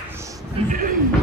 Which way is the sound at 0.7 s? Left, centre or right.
Right.